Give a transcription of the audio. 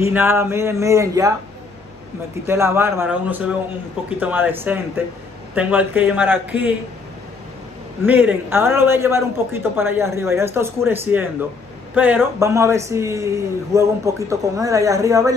Y nada, miren, miren, ya me quité la barba, ahora uno se ve un poquito más decente. Tengo al Keymar aquí. Miren, ahora lo voy a llevar un poquito para allá arriba, ya está oscureciendo. Pero vamos a ver si juego un poquito con él allá arriba. A ver.